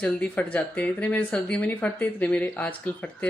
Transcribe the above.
जल्दी फट जाते हैं। इतने मेरे सर्दियों में नहीं फटते, इतने मेरे आजकल फटते हैं।